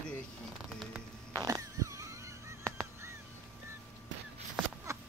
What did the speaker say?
れひえ。